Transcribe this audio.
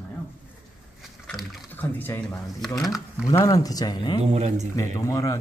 좀 독특한 디자인이 많은데 이거는 무난한 디자인의 노멀한 디자인. 네, 노멀하게.